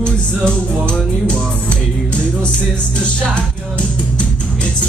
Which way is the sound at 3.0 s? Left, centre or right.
Left.